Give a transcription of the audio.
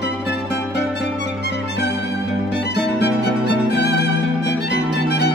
(no speech)